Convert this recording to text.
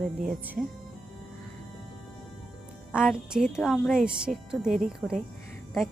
দিয়েছে। আর যেহেতু আমরা এসেছি একটু দেরি করে, তাই।